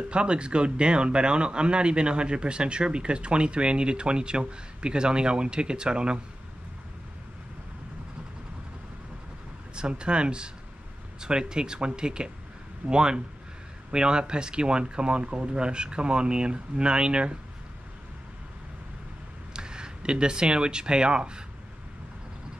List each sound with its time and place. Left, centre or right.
0.1 s speech: right
9.8 s speech: right
19.5 s speech: right